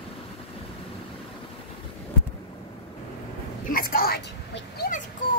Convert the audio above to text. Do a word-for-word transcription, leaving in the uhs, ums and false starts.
You must go. Wait, we must go.